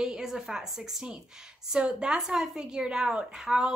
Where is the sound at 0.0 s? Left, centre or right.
Centre.